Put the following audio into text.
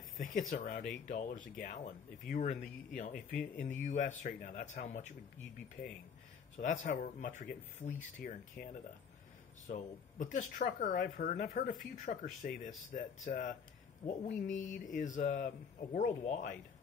I think it's around $8 a gallon. If you were in the, you know, if you in the U.S. right now, that's how much you'd be paying. So that's how much we're getting fleeced here in Canada. So, but this trucker I've heard, and I've heard a few truckers say this, that what we need is a worldwide.